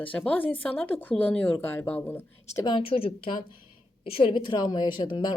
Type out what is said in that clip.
Bazı insanlar da kullanıyor galiba bunu. İşte ben çocukken şöyle bir travma yaşadım. Ben